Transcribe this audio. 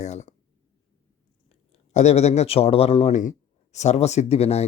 అదేవిధంగా చోడవరంలోని సర్వసిద్ధి వినాయక.